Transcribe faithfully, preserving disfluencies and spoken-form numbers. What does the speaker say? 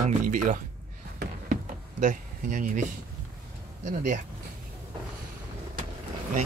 Định vị rồi. Đây anh em nhìn đi, rất là đẹp. Đây.